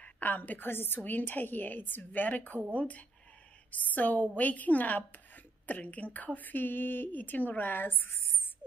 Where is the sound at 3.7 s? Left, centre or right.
Centre.